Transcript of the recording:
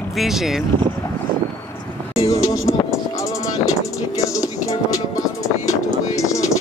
Vision. Niggas gon' smoke. All of my niggas together, we came from the bottom, we used to wait.